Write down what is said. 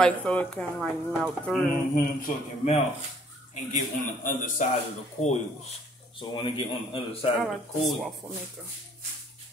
Like so it can like melt through. So it can melt and get on the other side of the coils. So when it get on the other side of the coil. Waffle maker.